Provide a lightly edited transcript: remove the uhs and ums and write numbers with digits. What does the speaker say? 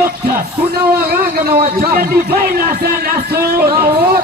Doctors, Kuna waganga na the wachawi diviners and astrologers. Na wote.